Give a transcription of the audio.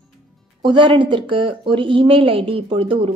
உதாரணத்திற்கு ஒரு email ID இப்பொழுது.